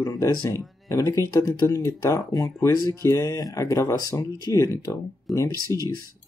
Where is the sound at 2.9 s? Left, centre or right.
Left.